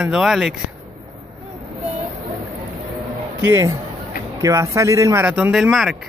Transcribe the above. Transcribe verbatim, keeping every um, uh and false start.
Alex. ¿Qué? Que va a salir el maratón del Marc.